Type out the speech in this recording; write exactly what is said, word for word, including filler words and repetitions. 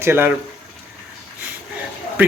Bachelor.